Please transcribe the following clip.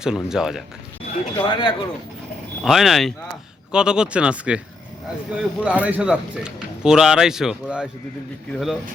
চলুন যাওয়া যাক। হয় নাই? কত করছেন আজকে? আজকে ওই পুরো 250 যাচ্ছে। পুরো 250? পুরো 250 দুদিন বিক্রি হলো।